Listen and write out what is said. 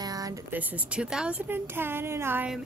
And this is 2010 and I'm